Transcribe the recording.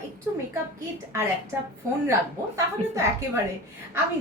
একটু makeup kit আর একটা phone রাখবো, তাহলে তো একেবারে আমি।